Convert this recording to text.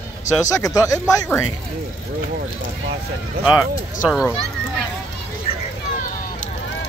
So second thought, it might rain. Yeah, real hard, about 5 seconds. All right, start rolling.